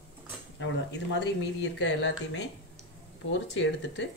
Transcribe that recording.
அவ்வளோதான். இது மாதிரி மீதி இருக்க எல்லாத்தையுமே பொரித்து எடுத்துட்டு.